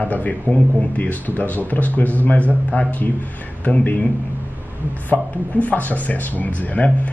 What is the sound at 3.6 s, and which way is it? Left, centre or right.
Speech, left.